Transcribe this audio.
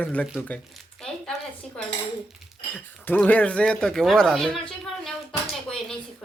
નથી લગતું કઈ. એ તમને જ શીખવાડ્યું બધું. તુવેર છે તો કે ઓરા લે. મને શીખવાડ્યું ને એવું તમને કોઈ નહીં શીખવાડ્યું.